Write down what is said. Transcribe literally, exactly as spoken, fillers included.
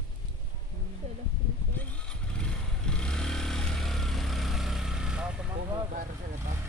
Se los cruzó. Estaba tomando agua.